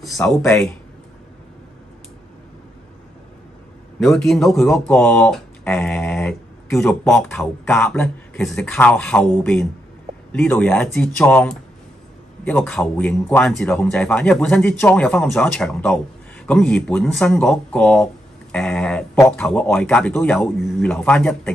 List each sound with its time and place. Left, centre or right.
0.0 s speech: centre
4.0 s speech: centre